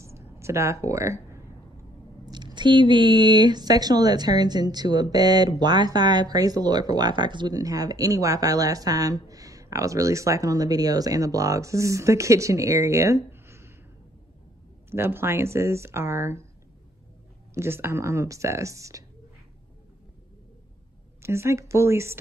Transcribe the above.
To die for. TV, sectional that turns into a bed, Wi-Fi. Praise the Lord for Wi-Fi, because we didn't have any Wi-Fi last time. I was really slacking on the videos and the blogs. This is the kitchen area. The appliances are just, I'm obsessed. It's like fully